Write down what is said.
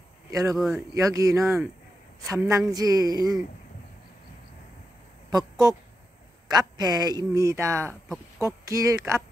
여러분, 여기는 삼랑진 벚꽃 카페입니다. 벚꽃길.